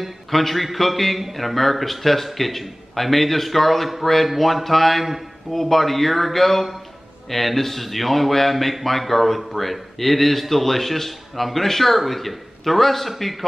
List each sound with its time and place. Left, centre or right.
0.3 s speech: centre